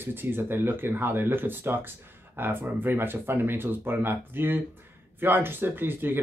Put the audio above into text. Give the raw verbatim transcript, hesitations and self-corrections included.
Expertise that they look and how they look at stocks uh, from very much a fundamentals bottom-up view. If you are interested, please do get